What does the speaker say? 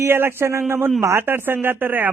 ಈ ಎಲೆಕ್ಷನ್ ಹಂಗ್ ನಮ್ಮನ್ ಮಾತಾಡ್ಸಂಗಾತಾರೆ.